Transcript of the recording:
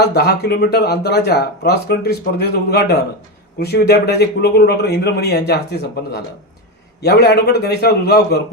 10 kilometre अंतराच्या cross country स्पर्धेचं उद्घाटन कृषी विद्यापीठाचे कुलगुरू डॉक्टर इंद्रमणी यांच्या हस्ते संपन्न झालं. यावेळी ॲडव्होकेट गणेशराव दुधगावकर.